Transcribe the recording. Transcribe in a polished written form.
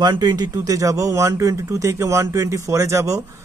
122-তে যাব, 122 থেকে 124-এ যাব।